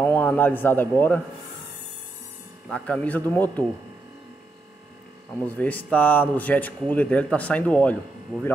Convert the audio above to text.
Uma analisada agora na camisa do motor. Vamos ver se está no jet cooler dele, tá saindo óleo. Vou virar.